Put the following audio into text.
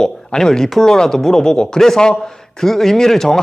아니면 리플로라도 물어보고, 그래서 그 의미를 정확.